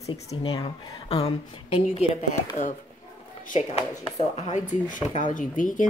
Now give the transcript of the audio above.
60 now. And you get a bag of Shakeology. So I do Shakeology vegan.